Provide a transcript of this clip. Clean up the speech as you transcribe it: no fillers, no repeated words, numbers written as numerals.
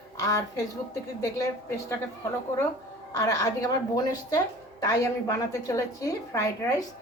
আর Facebook থেকে দেখলে পেজটাকে ফলো করো। আর আজকে আমার বোন এসছে, তাই আমি বানাতে চলেছি ফ্রাইড রাইস।